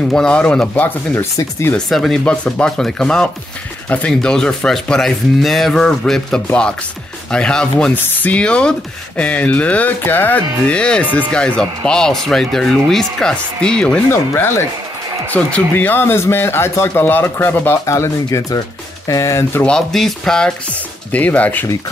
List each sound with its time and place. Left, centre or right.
0.1 s speech: centre
1.1 s speech: left
1.9 s speech: centre
7.9 s speech: left
10.7 s speech: centre
14.1 s speech: left
15.2 s speech: centre; by 19.6 s left
19.6 s speech: centre